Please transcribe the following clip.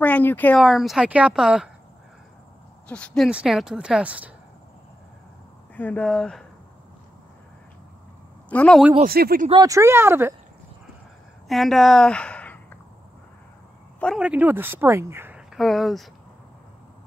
Brand UK Arms Hi-Capa just didn't stand up to the test. And I don't know, we will see if we can grow a tree out of it. And I don't know what I can do with the spring, because